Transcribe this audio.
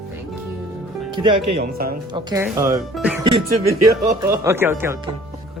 Thank you. 기대할게, 영상. 오케이. 어, 유튜브 비디오. 오케이.